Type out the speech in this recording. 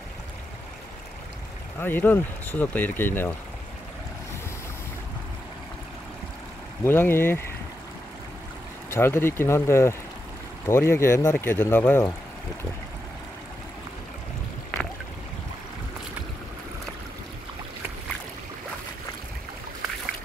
아, 이런 수석도 이렇게 있네요. 모양이 잘 들어있긴 한데 돌이 여기 옛날에 깨졌나 봐요. 이렇게.